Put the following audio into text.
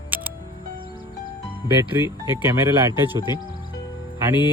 Battery या कॅमेऱ्याला attach होते आणि.